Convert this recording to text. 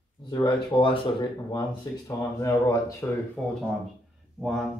0 twice, I've written 1 6 times. Now I write 2 4 times. 1,